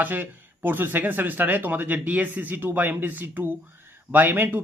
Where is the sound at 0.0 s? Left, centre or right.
Right.